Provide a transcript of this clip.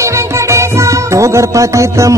గోగర్భ తీర్థం.